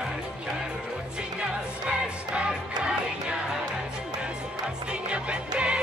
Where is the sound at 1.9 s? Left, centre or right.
Centre.